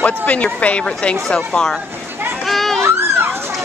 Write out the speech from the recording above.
What's been your favorite thing so far?